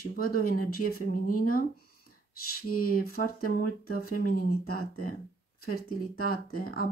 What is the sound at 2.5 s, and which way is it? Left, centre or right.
Speech, left.